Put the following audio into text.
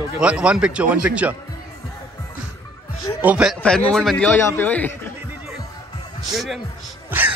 One picture, one picture. वो fan moment बन गया यहाँ पे। ओए।